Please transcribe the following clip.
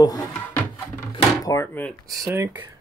Compartment sink.